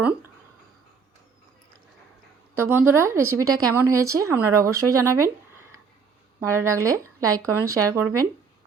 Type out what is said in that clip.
তো বন্ধুরা, রেসিপিটা কেমন হয়েছে আপনারা অবশ্যই জানাবেন। ভালো লাগলে like, comment, share করবেন।